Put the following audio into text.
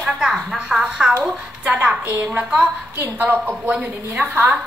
อากาศนะคะเขาจะดับเองแล้วก็กลิ่นตลบอบอวนอยู่ในนี้นะคะ